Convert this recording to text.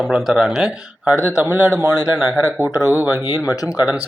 சம்பளம் தராங்க. அடுத்து தமிழ்நாடு மாநில நகர கூட்டுறவு வங்கியில் மற்றும் கடன்.